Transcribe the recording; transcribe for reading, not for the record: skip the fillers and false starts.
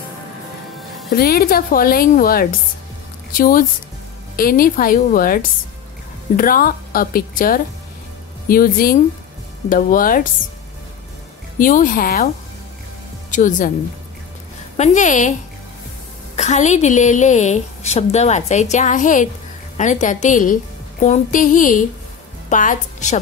Read the following words. Choose any five words. Draw a picture using the words you have chosen. म्हणजे खाली दिलेले शब्द वाचायचे आहेत आणि त्यातील कोणतेही पाच शब्द.